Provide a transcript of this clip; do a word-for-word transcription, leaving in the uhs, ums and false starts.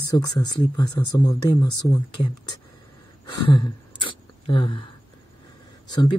Socks and slippers, and some of them are so unkempt. Ah. Some people.